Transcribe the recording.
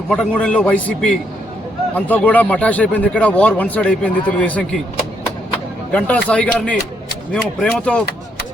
మఠంగూడెంలో YCP అంతా కూడా మటాష్ అయిపోయింది. ఇక్కడ war one side అయిపోయింది తెలుగుదేశంకి. గంటా సాయి గారిని మేము ప్రేమతో